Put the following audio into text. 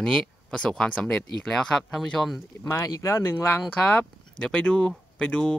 นี้ประสบความสำเร็จอีกแล้วครับท่านผู้ชมมาอีกแล้วหนึ่งรังครับ เดี๋ยวไปดู